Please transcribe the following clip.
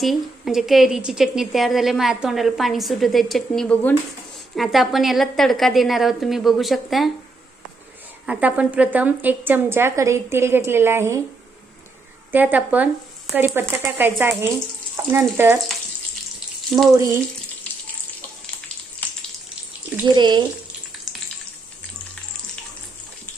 म्हणजे कैरीची चटणी तयार झाली. माझ्या तोंडाला पाणी सुटत आहे चटणी बघून. आता आपण याला तडका देणार आहोत, तुम्ही बघू शकता. आता आपण प्रथम एक चमचा कढईत तेल घेतलेला आहे, त्यात आपण कढीपत्ता टाकायचा आहे. नंतर मोहरी, जिरे.